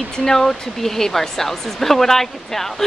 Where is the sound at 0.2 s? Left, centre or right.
Centre.